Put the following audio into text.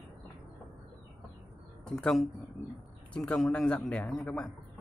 Chim công nó đang dặn đẻ nha các bạn.